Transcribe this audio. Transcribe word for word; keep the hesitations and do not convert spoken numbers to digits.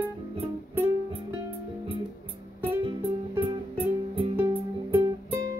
(no speech)